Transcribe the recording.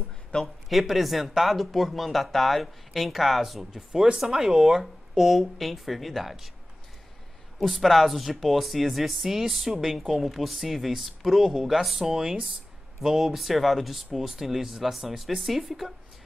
Então, representado por mandatário em caso de força maior ou enfermidade. Os prazos de posse e exercício, bem como possíveis prorrogações, vão observar o disposto em legislação específica.